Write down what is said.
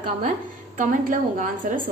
மறக்காம கமெண்ட்ல உங்க ஆன்சரை.